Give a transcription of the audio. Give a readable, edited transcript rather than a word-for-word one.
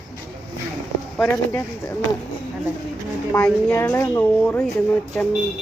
ഓരോന്നിന്റെ ഒന്ന്. മഞ്ഞൾ 100, 200.